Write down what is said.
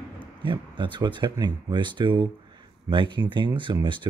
Yep, that's what's happening. We're still making things and we're still